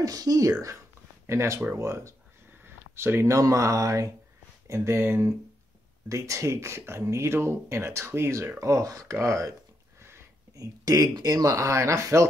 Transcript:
Here. And that's where it was. So they numb my eye, and then they take a needle and a tweezer. Oh, God. He dig in my eye, and I felt